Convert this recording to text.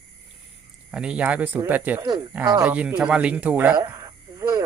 อันนี้ย้ายไป 087 ได้ยินคำว่า link to แล้ว F 0.